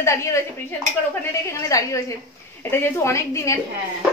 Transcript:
দাঁড়িয়ে রয়েছে, pressure cooker ওখানে রেখে এখানে দাঁড়িয়ে রয়েছে। এটা যেহেতু অনেক দিনের। হ্যাঁ।